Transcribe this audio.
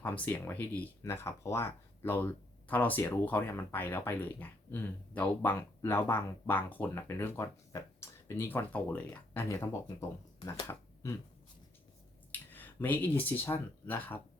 ความเสี่ยงไว้ให้ดีนะครับ เพราะว่าเราถ้าเราเสียรู้เขาเนี่ยมันไปแล้วไปเลยไงแล้วบางคนนะเป็นเรื่องก้อนแบบเป็นหนี้ก้อนโตเลยอ่ะอันนี้ต้องบอกตรงๆนะครับ Make a decision นะครับ